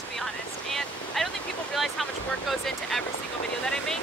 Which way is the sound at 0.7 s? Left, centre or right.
Centre.